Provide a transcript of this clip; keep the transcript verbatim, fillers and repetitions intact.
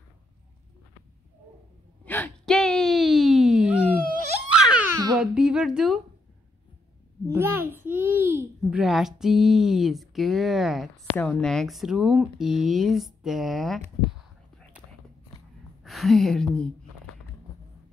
Yay! What beaver do? Brush teeth. Brush teeth. Good. So next room is the... Wait, wait, wait. Ernie.